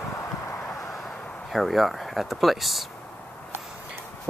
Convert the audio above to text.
Here we are at the place.